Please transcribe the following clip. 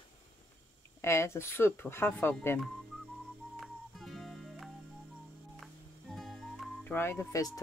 Add soup, half of them. Dried fast.